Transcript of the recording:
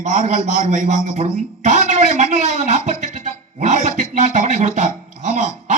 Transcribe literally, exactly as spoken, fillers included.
மார்கள் மார்வை வாங்கப்படும். தாங்களுடைய மன்னராவது நாற்பத்தி எட்டு நாற்பத்தி எட்டு நாள் தவணை கொடுத்தார். ஆமா.